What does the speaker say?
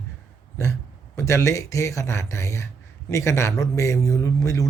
นะมันจะเละเทะขนาดไหนอะนี่ขนาดรถเมล์ยังไม่รู้